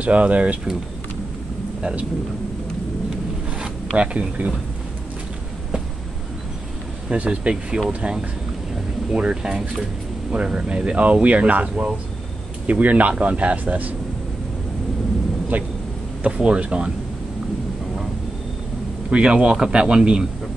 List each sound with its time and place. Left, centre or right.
0.0 s speech: right
3.5 s zipper: right
7.1 s speech: right
15.5 s speech: right
16.4 s speech: right
19.0 s speech: right